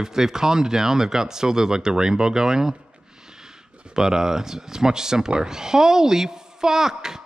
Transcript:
They've calmed down. They've got still the rainbow going, but it's much simpler. Holy fuck!